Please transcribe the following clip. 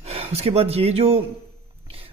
उसके बाद ये जो